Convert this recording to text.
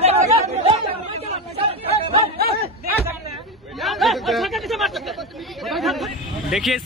देखिए।